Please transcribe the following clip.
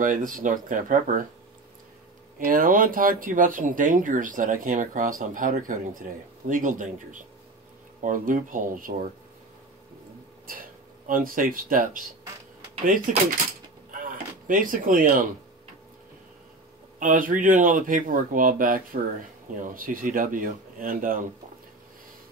This is North Carolina Prepper, and I want to talk to you about some dangers that I came across on powder coating today. Legal dangers, or loopholes, or unsafe steps. Basically, I was redoing all the paperwork a while back for, CCW, and